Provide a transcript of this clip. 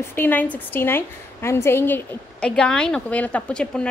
5969. I'm saying again, ఒకవేళ తప్పు చెప్పున్న.